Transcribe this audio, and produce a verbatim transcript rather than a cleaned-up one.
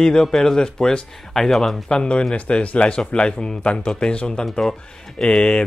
Pero después ha ido avanzando en este slice of life un tanto tenso, un tanto eh,